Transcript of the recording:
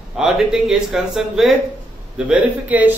Auditing is concerned with the verification.